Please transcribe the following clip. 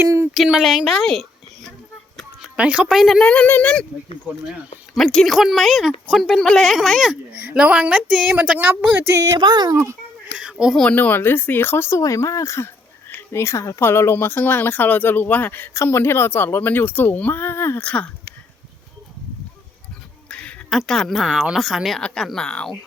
กินแมลงได้ ไปเข้าไปนั่นนั่นนั่นนั่น มันกินคนไหมอ่ะ มันกินคนไหมอะคนเป็นแมลงไหมอะระวังนะจี มันจะงับมือจีเปล่าโอ้โหหนวดฤาษีเขาสวยมากค่ะ นี่ค่ะ พอเราลงมาข้างล่างนะคะ เราจะรู้ว่าข้างบนที่เราจอดรถมันอยู่สูงมากค่ะ อากาศหนาวนะคะ เนี่ย อากาศหนาว